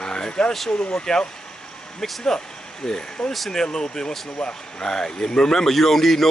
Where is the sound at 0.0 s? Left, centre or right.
Left.